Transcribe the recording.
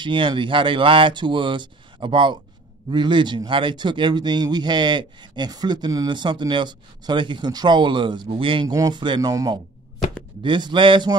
Christianity, how they lied to us about religion, how they took everything we had and flipped it into something else so they can control us. But we ain't going for that no more. This last one.